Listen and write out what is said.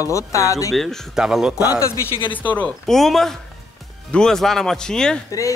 Lotado, hein? Beijo. Tava lotado. Quantas bexigas ele estourou? Uma, duas lá na motinha. Três.